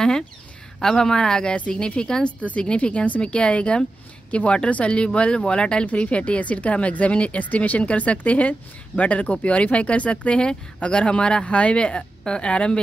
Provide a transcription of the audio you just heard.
है। अब हमारा आ गया सिग्निफिकेंस। तो सिग्निफिकेंस में क्या आएगा कि water soluble volatile free fatty acid का हम एस्टिमेशन कर सकते हैं, बटर को प्योरीफाई कर सकते हैं। अगर हमारा हाई RM।